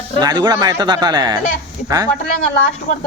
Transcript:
అది కూడా మా ఎత్త తట్టాలే. కొట్టలేం, లాస్ట్ కొడతా.